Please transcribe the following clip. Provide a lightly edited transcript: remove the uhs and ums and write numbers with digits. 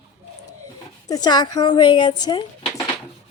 তো চা খাওয়া হয়ে গেছে।